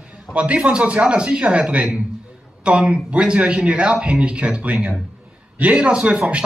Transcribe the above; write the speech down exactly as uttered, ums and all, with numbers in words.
Wenn die von sozialer Sicherheit reden, dann wollen sie euch in ihre Abhängigkeit bringen. Jeder soll vom Staat